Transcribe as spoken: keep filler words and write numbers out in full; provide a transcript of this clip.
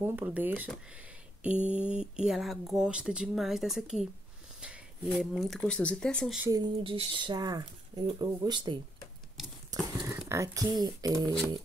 Compro, deixo. E, e ela gosta demais dessa aqui. E é muito gostoso. Até assim um cheirinho de chá. Eu, eu gostei. Aqui, é,